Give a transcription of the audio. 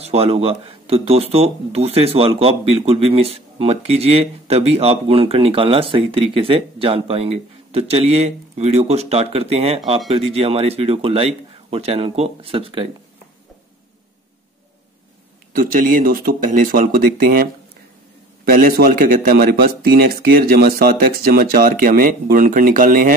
सवाल होगा। तो दोस्तों दूसरे सवाल को आप बिल्कुल भी मिस मत कीजिए, तभी आप गुणनखंड निकालना सही तरीके से जान पाएंगे। तो चलिए वीडियो को स्टार्ट करते हैं। आप कर दीजिए हमारे इस वीडियो को लाइक और चैनल को सब्सक्राइब। तो चलिए दोस्तों पहले सवाल को देखते हैं। पहले सवाल क्या कहता है हमारे पास, 3x² जमा 7x जमा 4 के हमें गुणनखंड निकालने हैं।